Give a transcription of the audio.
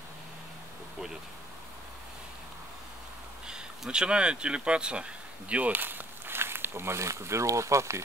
Уходят. Начинаю телепаться, делать помаленьку. Беру лопаты.